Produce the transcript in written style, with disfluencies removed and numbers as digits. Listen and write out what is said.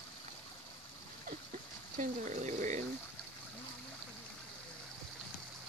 Turns out really weird.